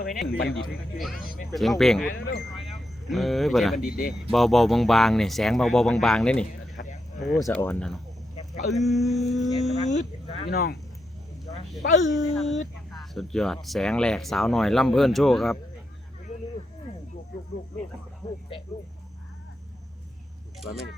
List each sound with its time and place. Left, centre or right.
0.0 s speech: centre
3.1 s speech: centre
3.8 s speech: left
4.3 s speech: centre
9.7 s speech: left
10.5 s speech: left
12.1 s speech: centre